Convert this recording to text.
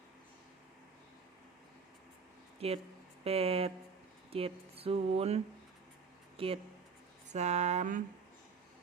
78 70 73